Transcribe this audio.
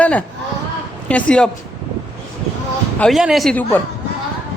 ને 80 અપ આવી જાય ને 80 ઉપર.